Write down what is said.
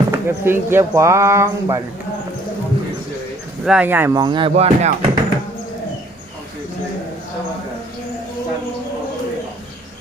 เก็บสิ่งเก็บของบัดนี้ ไล่ใหญ่มองใหญ่บ้านแล้ว